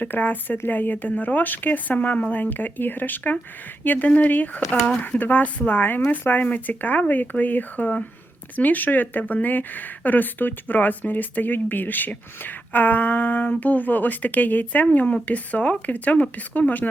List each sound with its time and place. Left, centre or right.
0.0 s speech: left